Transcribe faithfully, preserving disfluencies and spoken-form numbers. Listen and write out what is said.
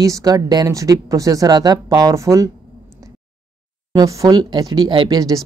का Dimensity processor आता है, पावरफुल, में full H D I P S display.